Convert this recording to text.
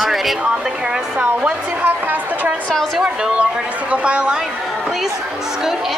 Already. On the carousel. Once you have passed the turnstiles, you are no longer in a single file line. Please scoot in.